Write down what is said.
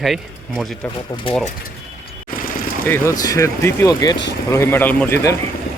মসজিদটা কত বড়। এই হচ্ছে দ্বিতীয় গেট রহিম মেটাল মসজিদের।